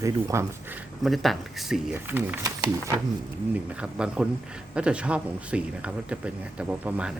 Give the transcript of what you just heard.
ให้ดูความมันจะต่างที่สีหนึ่งสีส้มหนึ่งนะครับ บางคนแล้วแต่ชอบของสีนะครับว่าจะเป็นไงแต่ว่าประมาณ